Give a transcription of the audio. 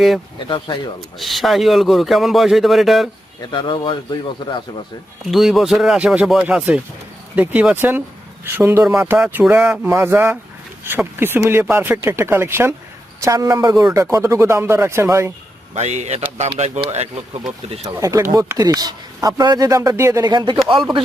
এটাও শাহিওয়াল ভাই। শাহিওয়াল গরু। কেমন বয়স হইতে পারে এটার? এটারও বয়স 2 বছরের আশেপাশে। 2 বছরের আশেপাশে বয়স আছে। দেখতেই পাচ্ছেন সুন্দর মাথা, চূড়া, মাজা সবকিছু মিলিয়ে পারফেক্ট একটা কালেকশন। 4 নাম্বার গরুটা কতটুকু দাম দর রাখছেন ভাই? ভাই, এটার দাম রাখবো 1,32,000। 1,32,000। আপনারা যে দামটা দিয়ে দেন এখান থেকে অল্প কিছু।